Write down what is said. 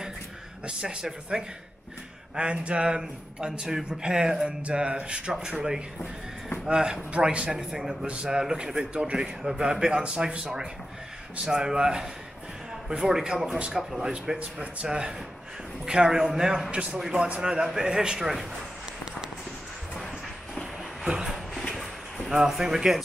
Assess everything and to repair and structurally brace anything that was looking a bit dodgy, a bit unsafe, sorry. So we've already come across a couple of those bits, but we'll carry on now. Just thought you'd like to know that bit of history. I think we're getting